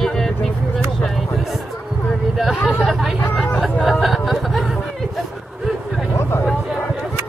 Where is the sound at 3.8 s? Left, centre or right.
Centre.